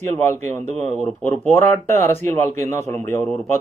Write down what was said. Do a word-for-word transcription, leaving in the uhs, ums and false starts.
வாழ்க்கை வந்து ஒரு ஒரு போராட்ட அரசியல் வாழ்க்கைன்னு தான் சொல்ல முடியும். அவர் ஒரு.